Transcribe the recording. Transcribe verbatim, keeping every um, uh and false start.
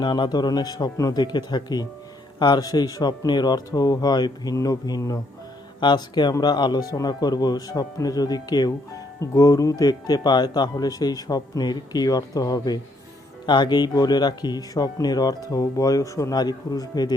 নানা ধরনের স্বপ্ন দেখে থাকি, আর সেই স্বপ্নের অর্থও হয় ভিন্ন ভিন্ন। আজকে আমরা আলোচনা করব স্বপ্নে যদি কেউ গরু দেখতে পায় তাহলে সেই স্বপ্নের কী অর্থ হবে। আগেই বলে রাখি, স্বপ্নের অর্থ বয়স ও নারী পুরুষ ভেদে।